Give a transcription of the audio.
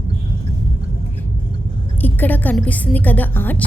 ఇక్కడ కనిపిస్తుంది కదా ఆర్చ్.